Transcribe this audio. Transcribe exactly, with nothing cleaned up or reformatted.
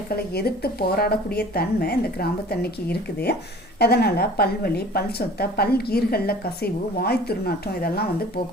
எதிர்த்து போராடக்கூடிய தன்மை இந்த கிராம்பு தண்ணிக்கு இருக்குது. அதனால் பல்வலி, பல் சொத்தை, பல் ஈர்களில் கசிவு, வாய் துர்நாற்றம் இதெல்லாம் வந்து போக்கும்.